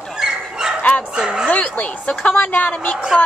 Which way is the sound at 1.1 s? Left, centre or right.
Centre.